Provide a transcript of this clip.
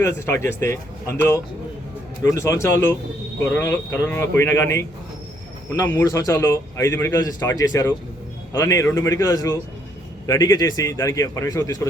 Start చేస్తే అందులో 2 సంవత్సరాలు కరోనా పోయినా కానీ ఉన్న 3 సంవత్సరాల్లో 5 మెడికల్ స్టార్ట్ చేశారు. అలానే 2 మెడికల్ కాలేజీలు రెడీగా చేసి దానికి పర్మిషన్ తీసుకోవడం.